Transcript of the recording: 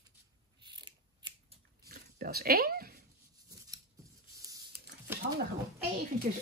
Dat is één. Het is handig om eventjes